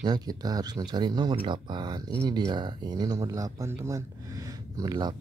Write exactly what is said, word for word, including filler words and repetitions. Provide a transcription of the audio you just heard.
Kita harus mencari nomor delapan. Ini dia, ini nomor delapan teman. Nomor delapan.